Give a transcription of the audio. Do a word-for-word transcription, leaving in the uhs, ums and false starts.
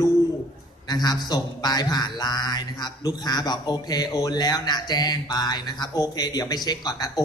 รูปนะครับ ส่งไปผ่านไลน์นะครับ ลูกค้าบอกโอเคโอนแล้วนะแจ้งไปนะครับ โอเค เดี๋ยวไปเช็คก่อนแต่โอ